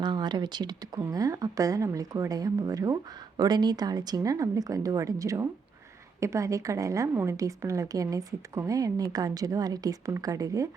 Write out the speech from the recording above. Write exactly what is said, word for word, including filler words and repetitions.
ஆற வச்சு எடுத்துக்கோங்க. அப்போ தான் நம்மளுக்கு உடையாமல் வரும். உடனே தாளிச்சிங்கன்னா நம்மளுக்கு வந்து உடஞ்சிரும். இப்போ அதே கடாயில் மூணு டீஸ்பூன் அளவுக்கு எண்ணெய் சேர்த்துக்கோங்க. எண்ணெய் காஞ்சதும் அரை டீஸ்பூன் கடுகு.